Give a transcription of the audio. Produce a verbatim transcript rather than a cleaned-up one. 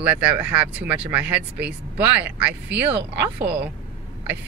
Let that have too much of my headspace, but I feel awful. I